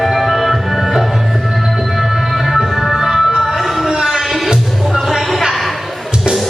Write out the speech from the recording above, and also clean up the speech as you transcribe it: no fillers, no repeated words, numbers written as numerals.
โอ้ยเมื่อย กูก็เมื่อยคือกัน